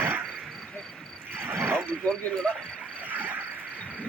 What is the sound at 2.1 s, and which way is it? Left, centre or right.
Speech, centre.